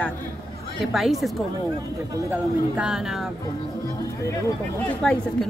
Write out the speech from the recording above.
Que países como República Dominicana, como Perú, como otros países que